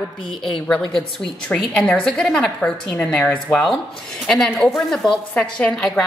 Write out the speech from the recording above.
Would be a really good sweet treat, and there's a good amount of protein in there as well. And then over in the bulk section, I grabbed